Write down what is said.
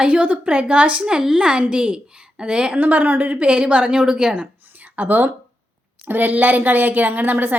അയ്യോ അത് പ്രകാശനല്ല ആൻറ്റി, അതെ എന്ന് പറഞ്ഞുകൊണ്ടൊരു പേര് പറഞ്ഞു കൊടുക്കുകയാണ്. അപ്പോൾ ഇവരെല്ലാവരും കളിയാക്കി. അങ്ങനെ നമ്മുടെ